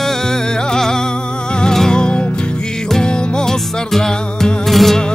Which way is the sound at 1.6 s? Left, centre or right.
Centre.